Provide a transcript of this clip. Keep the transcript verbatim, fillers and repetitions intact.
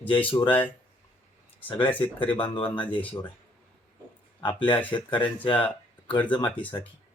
जय शिवराय. सगळ्या शेतकरी बांधवांना जय शिवराय. आपल्या शेतकऱ्यांच्या कर्जमाफीसाठी.